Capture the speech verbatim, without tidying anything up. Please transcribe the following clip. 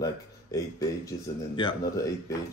Like eight pages and then Yeah. another eight pages.